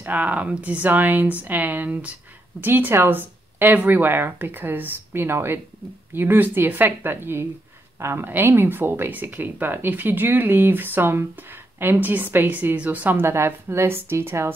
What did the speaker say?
designs and details everywhere, because you know you lose the effect that you aiming for basically. But if you do leave some empty spaces or some that have less details,